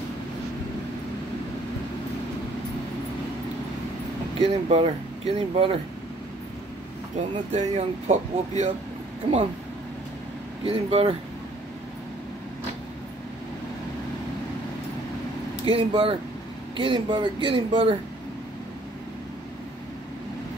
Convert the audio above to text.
Get him, Butter. Get him, Butter. Don't let that young pup whoop you up. Come on. Get him, Butter. Get him, Butter. Get him, Butter. Get him, Butter.